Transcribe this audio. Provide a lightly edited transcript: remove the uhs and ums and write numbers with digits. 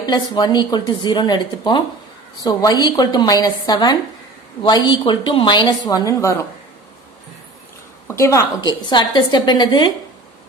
Plus 1 equal to 0ன்னு எடுத்துப்போம். So y equal to -7, y equal to -1ன்னு வரும். ஓகேவா? Okay, so அடுத்த ஸ்டெப் என்னது?